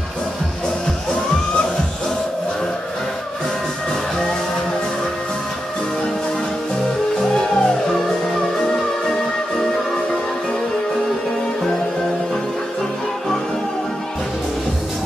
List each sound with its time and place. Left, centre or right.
7.3 s music: centre
8.7 s music: centre
11.6 s music: centre